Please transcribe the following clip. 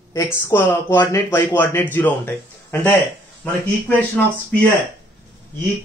X coordinate, y coordinate 0 ఉంటాయి. అంటే మనకి equation of sphere.